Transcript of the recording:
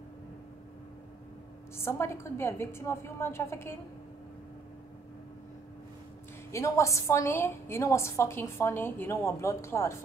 Somebody could be a victim of human trafficking. You know what's funny? You know what's fucking funny? You know what blood clot